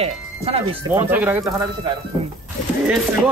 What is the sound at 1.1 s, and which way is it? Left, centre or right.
Speech, centre.